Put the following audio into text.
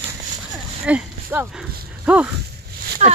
Go. Oh.